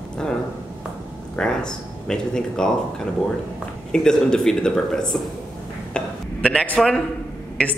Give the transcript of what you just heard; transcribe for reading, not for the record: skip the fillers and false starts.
I don't know. Grass. Makes me think of golf. I'm kind of bored. I think this one defeated the purpose. The next one is